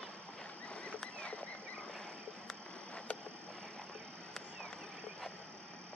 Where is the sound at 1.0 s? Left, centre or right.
Left.